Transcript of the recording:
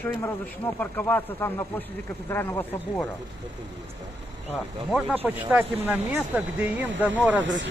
Что им разрешено парковаться там на площади Кафедрального собора. Тут кто-то есть, да? Можно почитать им на место, где им дано разрешение.